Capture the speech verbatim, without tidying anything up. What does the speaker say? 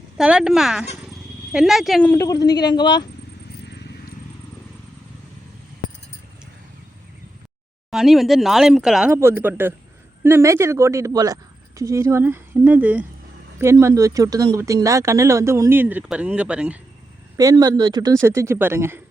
தலாட்டுமா என்னாச்சு? எங்கே மட்டும் கொடுத்து நிற்கிறேங்க வா. மணி வந்து நாலே முக்கால் ஆக போகுது பட்டு. இன்னும் மேய்ச்சலுக்கு ஓட்டிகிட்டு போகல. சரி வரேன். என்னது பேன் மருந்து வச்சு விட்டுதுங்க பார்த்தீங்களா? கண்ணில் வந்து உண்ணி இருந்திருக்கு பாருங்க. இங்கே பாருங்கள், பேன் மருந்து வச்சு விட்டுன்னு செத்துச்சு பாருங்கள்.